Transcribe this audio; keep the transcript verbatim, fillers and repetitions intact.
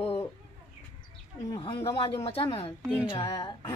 वो हंगामा जो मचा ना तीन।